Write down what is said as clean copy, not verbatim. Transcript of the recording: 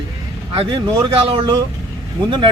అది నోరుగాల వాళ్ళు ముందు.